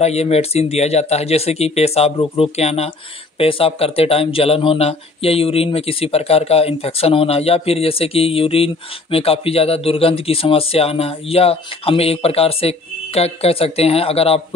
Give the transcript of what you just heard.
ये मेडिसिन दिया जाता है, जैसे कि पेशाब रुक रुक के आना, पेशाब करते टाइम जलन होना, या यूरिन में किसी प्रकार का इन्फेक्शन होना, या फिर जैसे कि यूरिन में काफ़ी ज़्यादा दुर्गंध की समस्या आना, या हमें एक प्रकार से क्या कह सकते हैं अगर आप।